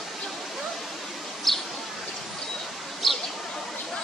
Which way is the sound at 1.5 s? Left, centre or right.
Centre.